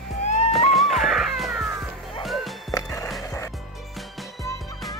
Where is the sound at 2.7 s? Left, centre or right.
Centre.